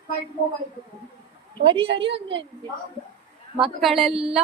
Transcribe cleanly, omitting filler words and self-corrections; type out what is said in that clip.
ಒರಿ ಒರಿ ಒಂದೊಂಜಿ ಮಕ್ಕಳೆಲ್ಲ.